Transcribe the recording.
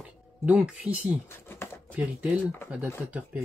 Donc ici, Péritel, adaptateur